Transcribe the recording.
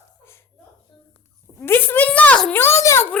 Bismillah, ne oluyor?